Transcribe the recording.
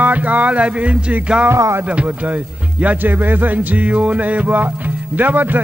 Ƙara bincikawa da batai ya ce bai san ciwo ne ba da batai.